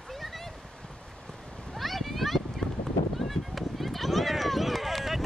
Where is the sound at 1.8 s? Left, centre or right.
Centre.